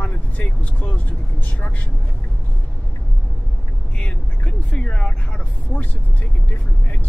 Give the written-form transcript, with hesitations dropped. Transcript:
Wanted to take was closed due to construction. And I couldn't figure out how to force it to take a different exit.